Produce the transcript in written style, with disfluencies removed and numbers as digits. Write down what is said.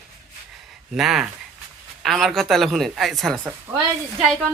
না, আমার কথা হলো শুনেন, এই, ছাড়া, ছাড়া। ওই যাই।